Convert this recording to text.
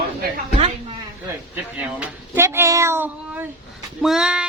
ฮะ เจ็บแอวไหม เจ็บแอว เมื่อย